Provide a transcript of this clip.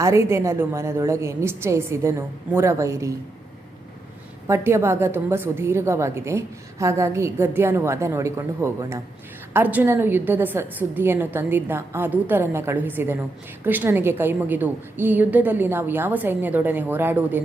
ಅರಿದೆನಲು ಮನದೊಳಗೆ ನಿಶ್ಚಯಿಸಿದನು ಮುರವೈರಿ. ಪಠ್ಯಭಾಗ ತುಂಬ ಸುದೀರ್ಘವಾಗಿದೆ, ಹಾಗಾಗಿ ಗದ್ಯಾನುವಾದ ನೋಡಿಕೊಂಡು ಹೋಗೋಣ. ಅರ್ಜುನನು ಯುದ್ಧದ ಸುದ್ದಿಯನ್ನು ತಂದಿದ್ದ ಆ ದೂತರನ್ನು ಕಳುಹಿಸಿದನು. ಕೃಷ್ಣನಿಗೆ ಕೈಮುಗಿದು, ಈ ಯುದ್ಧದಲ್ಲಿ ನಾವು ಯಾವ ಸೈನ್ಯದೊಡನೆ ಹೋರಾಡುವುದೆಂದು.